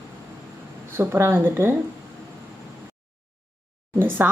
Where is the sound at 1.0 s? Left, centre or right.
Right.